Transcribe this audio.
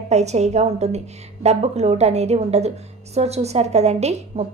పై చేయిగా ఉంటుంది. డబ్బుకు లోటు అనేది ఉండదు. సో చూశారు కదండి.